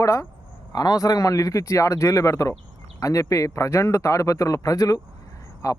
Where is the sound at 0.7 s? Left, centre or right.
Left.